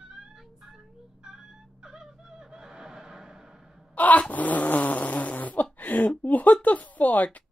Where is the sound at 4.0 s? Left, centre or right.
Left.